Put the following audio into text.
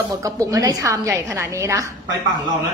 หมดกระปุกก็ได้ชามใหญ่ขนาดนี้นะ ไปป่าของเรานะ